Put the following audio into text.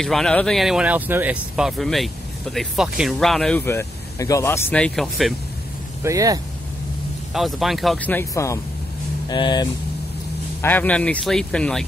Ran. I don't think anyone else noticed apart from me, but they fucking ran over and got that snake off him. But yeah, that was the Bangkok Snake Farm. I haven't had any sleep in like